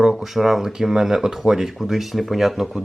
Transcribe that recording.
Року, що равлики в мене відходять кудись непонятно куди.